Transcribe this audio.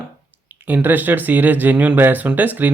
Interested, serious, genuine buyers ఉంటే screen.